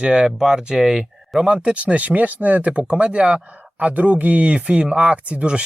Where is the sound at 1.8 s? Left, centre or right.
Right.